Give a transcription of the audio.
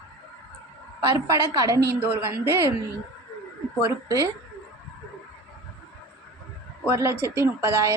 பற்பட கடனீந்தோர் வந்து பொறுப்பு 1,30,000.